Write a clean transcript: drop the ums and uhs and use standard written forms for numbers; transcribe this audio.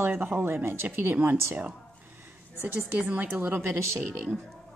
The whole image if you didn't want to. So it just gives them like a little bit of shading.